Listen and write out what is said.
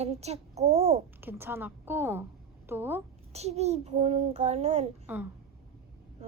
괜찮고. 괜찮았고, 또? TV 보는 거는 응.